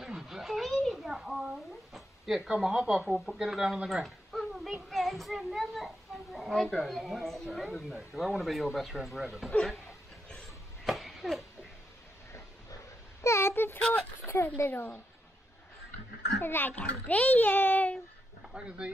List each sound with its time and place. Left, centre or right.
0.0 s a sound: centre
2.5 s a woman's voice: centre
4.8 s child singing: centre
6.3 s a woman's voice: centre
10.9 s a sound: centre
13.2 s a sound: left
13.7 s speech: centre
14.2 s speech: left
16.4 s a child's voice: left
18.5 s speech: centre